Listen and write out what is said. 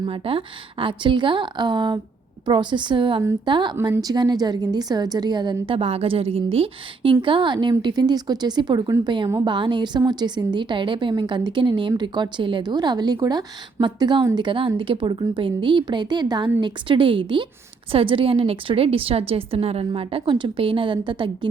అనమాట. యాక్చువల్గా ప్రాసెస్ అంతా మంచిగానే జరిగింది, సర్జరీ అదంతా బాగా జరిగింది. ఇంకా నేను టిఫిన్ తీసుకొచ్చేసి పడుకుని పోయాము. బాగా నీరసం వచ్చేసింది, టైర్డ్ అయిపోయాము. ఇంక అందుకే నేను ఏం రికార్డ్ చేయలేదు. రవలి కూడా మత్తుగా ఉంది కదా, అందుకే పడుకుని పోయింది. ఇప్పుడైతే దాని నెక్స్ట్ డే, ఇది సర్జరీ అయిన next day discharge చేస్తున్నారనమాట. కొంచెం పెయిన్ అదంతా తగ్గింది.